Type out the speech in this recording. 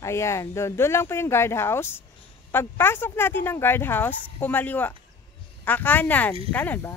Ayan, doon. Doon lang po yung guardhouse. Pagpasok natin ng guardhouse, kumaliwa, kanan. Kanan ba?